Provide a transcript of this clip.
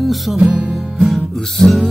嘘も薄。